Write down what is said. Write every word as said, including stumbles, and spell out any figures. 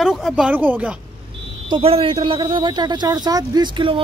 रुख अब बाहर को हो गया। तो बड़ा रेडिएटर लग रहा था भाई टाटा चार सात बीस किलो।